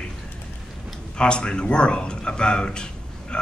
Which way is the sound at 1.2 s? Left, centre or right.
Left.